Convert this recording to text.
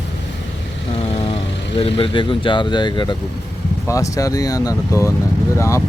വരുമ്പോഴത്തേക്കും ചാർജായി കിടക്കും. Fast charging ആണെന്നാണ് തോന്നുന്നത്. ഇതൊരു ആപ്പ്.